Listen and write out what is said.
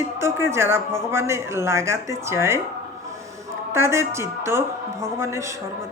চিত্তকে যারা ভগবানে লাগাতে চায় তাদের চিত্ত ভগবানের সর্বদা।